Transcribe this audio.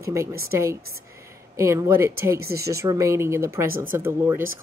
can make mistakes. And what it takes is just remaining in the presence of the Lord, as